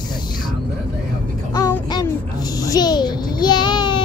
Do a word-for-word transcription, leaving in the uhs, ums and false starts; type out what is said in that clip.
O M G, yay!